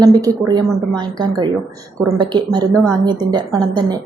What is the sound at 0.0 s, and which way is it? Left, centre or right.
A woman's voice, centre.